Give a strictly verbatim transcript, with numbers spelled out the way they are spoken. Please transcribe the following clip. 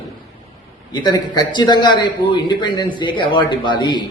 ఇతనికి ఖచ్చితంగా రేపు ఇండిపెండెన్స్ డేకి అవార్డు ఇవ్వాలి.